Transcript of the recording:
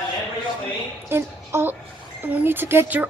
And I want you to get your